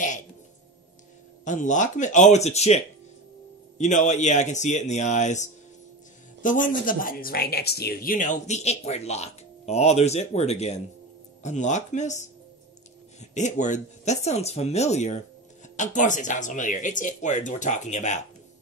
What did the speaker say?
Unlock me? Oh, it's a chick. You know what? Yeah, I can see it in the eyes. The one with the buttons right next to you. You know, the Itward lock. Oh, there's Itward again. Unlock, miss? Itward? That sounds familiar. Of course it sounds familiar. It's Itward we're talking about.